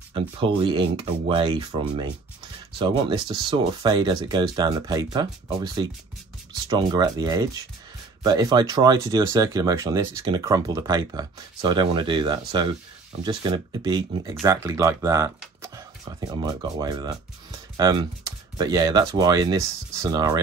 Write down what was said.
and pull the ink away from me. So I want this to sort of fade as it goes down the paper, obviously stronger at the edge. But if I try to do a circular motion on this, it's going to crumple the paper. So I don't want to do that. So I'm just going to be exactly like that. I think I might have got away with that. But yeah, that's why in this scenario,